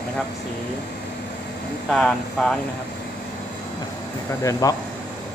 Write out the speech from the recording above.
นะครับ สี น้ำตาลฟ้านี่นะครับ แล้วก็เดินบล็อก